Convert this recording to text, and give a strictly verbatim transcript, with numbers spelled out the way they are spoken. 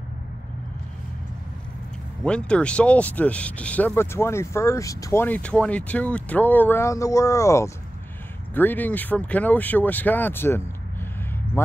Winter solstice, December twenty-first, twenty twenty-two, throw around the world. Greetings from Kenosha, Wisconsin.